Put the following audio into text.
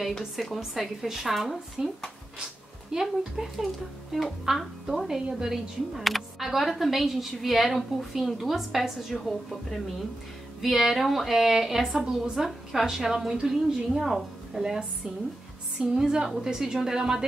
Aí você consegue fechá-la assim. E é muito perfeita. Eu adorei, adorei demais. Agora também, gente, vieram, por fim, duas peças de roupa pra mim. Vieram essa blusa, que eu achei ela muito lindinha, ó. Ela é assim, cinza. O tecidinho dela é uma